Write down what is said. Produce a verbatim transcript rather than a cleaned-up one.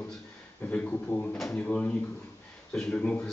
Od wykupu niewolników. Ktoś by mógł.